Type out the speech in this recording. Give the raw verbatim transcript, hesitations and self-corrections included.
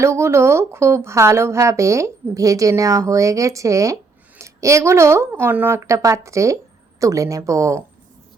আলুগুলো খুব ভালোভাবে ভেজে নেওয়া হয়ে গেছে। এগুলো অন্য একটা পাত্রে তুলে নেব।